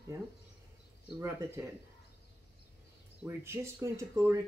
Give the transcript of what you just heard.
Yeah, rub it in. We're just going to pour it.